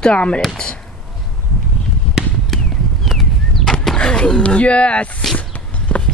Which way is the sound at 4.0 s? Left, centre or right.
Left.